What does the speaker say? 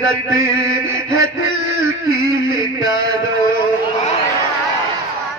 है दिल की मिटा दो।